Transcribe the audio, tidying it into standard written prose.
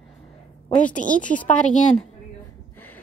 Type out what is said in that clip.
Where's the itchy spot again?